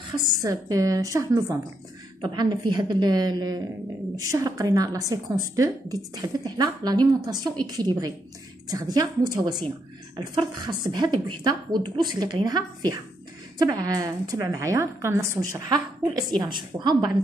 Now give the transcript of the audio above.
خاص بشهر نوفمبر. طبعا في هذا الشهر قرينا la séquence 2 اللي تتحدث على l'alimentation équilibrée، تغذية متوازنة. الفرض خاص بهذه الوحدة والدروس اللي قريناها فيها. تبع معايا، نقرا النص ونشرحه والأسئلة نشرحوها ومن بعد.